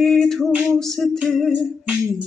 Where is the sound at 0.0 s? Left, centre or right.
Centre.